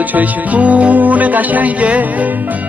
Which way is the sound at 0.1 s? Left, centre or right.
Right.